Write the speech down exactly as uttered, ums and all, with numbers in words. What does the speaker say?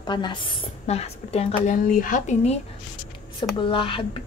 Panas. Nah, seperti yang kalian lihat, ini sebelah.